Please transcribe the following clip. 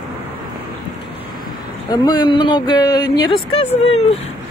Мы много не рассказываем.